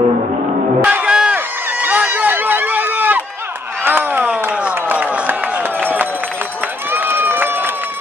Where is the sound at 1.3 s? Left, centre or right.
Right.